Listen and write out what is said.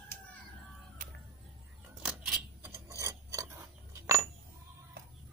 (no speech)